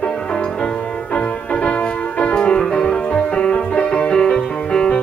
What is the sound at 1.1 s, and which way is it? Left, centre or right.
Music, left.